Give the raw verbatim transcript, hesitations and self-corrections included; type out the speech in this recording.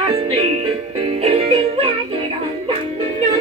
Nasty. Anything ragged or rotten.